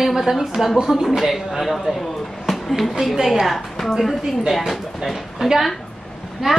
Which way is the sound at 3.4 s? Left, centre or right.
Centre.